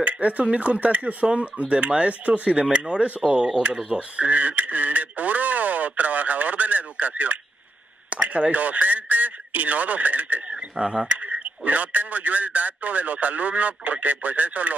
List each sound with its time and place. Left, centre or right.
0.0 s speech: right
3.9 s radio: right
8.1 s speech: right
10.8 s speech: right
11.1 s speech: right